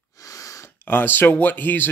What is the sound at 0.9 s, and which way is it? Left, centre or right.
Speech, left.